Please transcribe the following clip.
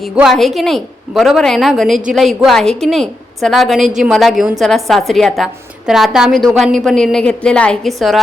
Ego आहे की नाही? बरोबर आहे ना? गणेशजीला इगो आहे की नाही? चला गणेशजी, मला घेऊन चला सासरी आता. तर आता आम्ही दोघांनी पण निर्णय घेतलेला आहे की.